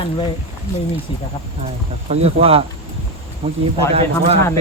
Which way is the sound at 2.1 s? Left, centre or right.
Centre.